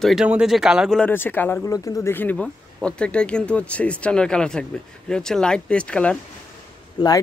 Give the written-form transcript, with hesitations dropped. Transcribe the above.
তো এটার মধ্যে যে কালারগুলো রয়েছে কালারগুলো কিন্তু দেখে নিব, প্রত্যেকটাই কিন্তু হচ্ছে স্ট্যান্ডার্ড কালার থাকবে। এটা হচ্ছে light paste colour, light.